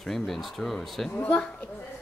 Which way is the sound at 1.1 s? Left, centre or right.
Centre.